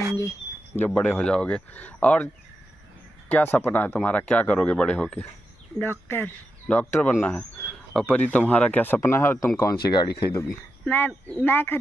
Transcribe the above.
जब बड़े हो जाओगे। और क्या सपना है तुम्हारा, क्या करोगे बड़े होके? डॉक्टर। डॉक्टर बनना है। और परी तुम्हारा क्या सपना है और तुम कौन सी गाड़ी खरीदोगी? मैं।